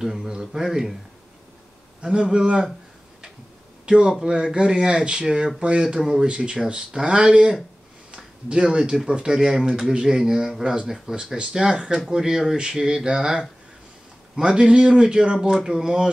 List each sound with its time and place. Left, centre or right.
0.0 s speech: centre
2.1 s a man's voice: right
4.2 s a man's voice: right
5.9 s speech: centre
6.2 s a man's voice: right